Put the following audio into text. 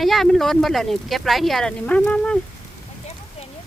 ยายมันหล่นหมดแล้วนี่ เก็บหลายเทื่อแล้วนี่ มา มา มา